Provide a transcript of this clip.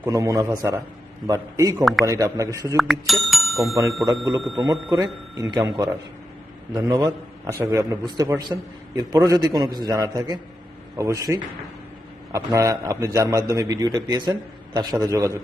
কোনো মুনাফা ছাড়া। বাট এই কোম্পানিটা আপনাকে সুযোগ দিচ্ছে কোম্পানির প্রোডাক্টগুলোকে প্রমোট করে ইনকাম করার। ধন্যবাদ, আশা করি আপনি বুঝতে পারছেন। এরপরও যদি কোনো কিছু জানার থাকে, অবশ্যই আপনি যার মাধ্যমে ভিডিওটা পেয়েছেন তার সাথে যোগাযোগ।